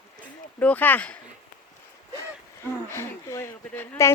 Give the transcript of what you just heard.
ดูค่ะ ตัวไปเดินห้าง